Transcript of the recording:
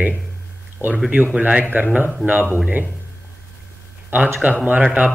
और वीडियो को लाइक करना ना भूलें। आज का हमारा टॉपिक।